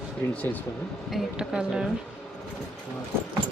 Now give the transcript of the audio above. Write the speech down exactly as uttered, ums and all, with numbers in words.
Print change করবে। এই একটা কালার।